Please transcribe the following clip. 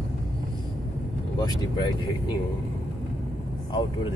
Não gosto de brega de jeito nenhum. A altura.